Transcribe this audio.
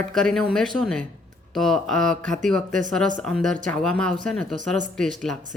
Cut કરીને ઉમેરશો ને તો ખાતી વખતે સરસ અંદર ચાવવામાં આવશે ને તો સરસ ટેસ્ટ લાગશે.